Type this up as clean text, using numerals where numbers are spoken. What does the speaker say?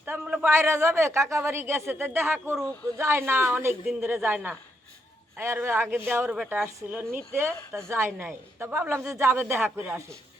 তা আমি বলে বাইরে যাবে, কাকা বাড়ি গেছে, তা দেখা করুক, যায় না অনেক দিন ধরে যায় না। আর আগে দেওয়ার বেটা আসছিল নিতে, তা যায় নাই। তা ভাবলাম যে যাবে, দেখা করে আসুক।